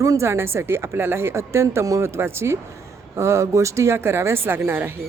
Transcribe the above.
जाण्यासाठी आपल्याला हे अत्यंत महत्त्वाची गोष्टी या कराव्याच लागणार आहे.